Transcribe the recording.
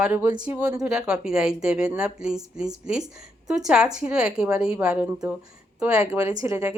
আরও বলছি বন্ধুরা, কপিরাইট দেবেন না, please please please. তো চা ছিল একেবারেই বাড়ন্ত। তো একবারে ছেলেটাকে।